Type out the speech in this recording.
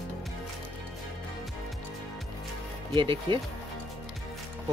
ये देखिए।